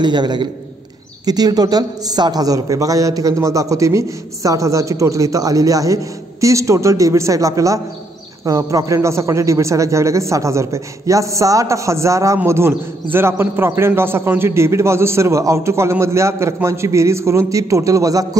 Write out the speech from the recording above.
घ्यावी लागेल. किती येईल टोटल? 60,000 रुपये. बघा, या ठिकाणी तुम्हाला दाखवते मी, 60,000ची टोटल इथं आलेली आहे. तीच टोटल डेबिट साईडला आपल्याला profit and loss अकाउंटच्या debit साईडला घ्यावी लागेल 60,000 रुपये. या 60,000मधून जर आपण profit and loss अकाउंटची debit बाजू सर्व आउटर कॉलममधल्या रकमांची बेरीज करून ती टोटल वजा.